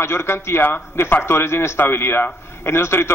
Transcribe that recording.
Mayor cantidad de factores de inestabilidad en esos territorios.